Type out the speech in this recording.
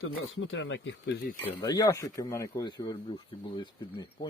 Смотря на яких позиціях. Да, ящики в мене колись у верблюжки були з-під них.